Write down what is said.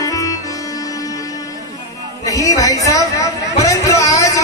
नहीं भाई साहब, परंतु आज।